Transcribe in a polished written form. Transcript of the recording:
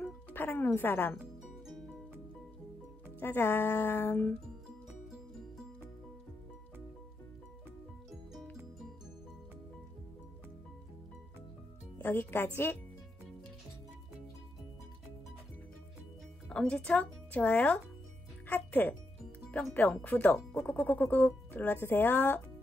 파랑 눈사람. 짜잔. 여기까지. 엄지척, 좋아요, 하트, 뿅뿅, 구독 꾹꾹꾹꾹꾹 눌러주세요.